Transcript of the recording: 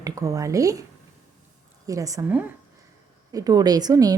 పెట్టుకోవాలి ఈ రసము. ఈ 2 డేస్ నేను.